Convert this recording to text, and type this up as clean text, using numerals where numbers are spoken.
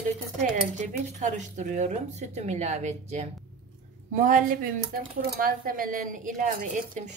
Güzelce bir karıştırıyorum. Sütümü ilave edeceğim. Muhallebimizin kuru malzemelerini ilave ettim.